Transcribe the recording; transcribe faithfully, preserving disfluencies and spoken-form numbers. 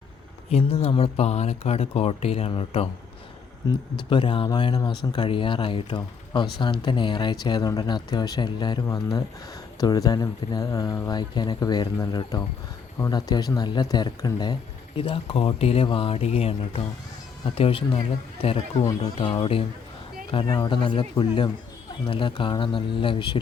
ഇന്ന് നമ്മൾ പാലക്കാട് കോട്ടയിലാണ് കേട്ടോ. ഇതിപ്പോൾ രാമായണ മാസം കഴിയാറായി കേട്ടോ. അവസാനത്തെ ഞായറാഴ്ച ആയതുകൊണ്ട് തന്നെ അത്യാവശ്യം എല്ലാവരും വന്ന് തൊഴുതാനും പിന്നെ വായിക്കാനൊക്കെ വരുന്നുണ്ട് കേട്ടോ. അതുകൊണ്ട് അത്യാവശ്യം നല്ല തിരക്കുണ്ട്. ഇതാ കോട്ടയിലെ വാടികയാണ് കേട്ടോ. അത്യാവശ്യം നല്ല തിരക്കുമുണ്ട് കേട്ടോ അവിടെയും. കാരണം അവിടെ നല്ല പുല്ലും നല്ല കാണാൻ നല്ല വിഷ്വൽ.